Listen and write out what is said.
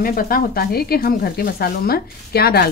हमें पता होता है कि हम घर के मसालों में क्या डाल।